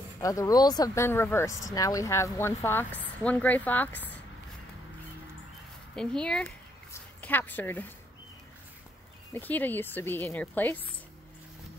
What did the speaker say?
The rules have been reversed. Now we have one fox, one gray fox in here, captured. Nikita used to be in your place.